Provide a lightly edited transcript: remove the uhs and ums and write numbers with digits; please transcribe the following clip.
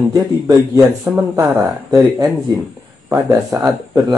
Menjadi bagian sementara dari enzim pada saat.